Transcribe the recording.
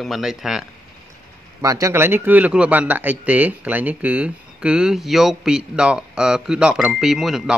បានន័យថាបាទអញ្ចឹងកន្លែងនេះគឺលោកគ្រូបានដាក់ x ទេកន្លែងនេះគឺយកពីដកគឺដក7 1និង